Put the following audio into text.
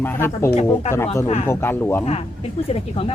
มาให้ปลูกสนับสนุนโครงการหลวง ค่ะเป็นผู้เศรษฐกิจของแม่